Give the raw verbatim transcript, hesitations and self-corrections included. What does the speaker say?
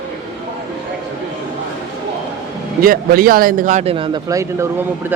இங்கே வெளியால் இருந்து காட்டு நான் அந்த ஃப்ளைட்டுன்ற உருவம் இப்படி.